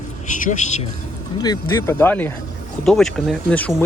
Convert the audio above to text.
Що ще? Дві педалі, ходовочка не шумить.